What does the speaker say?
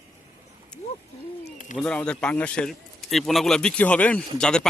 বন্ধুরা, আমাদের পাঙ্গাসের এই পোনাগুলো বিক্রি হবে। যাদের।